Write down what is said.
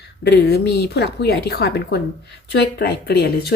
หรือมีผู้หลักผู้ใหญ่ที่คอยเป็นคนช่วยไกล่เกลี่ยหรือช่วย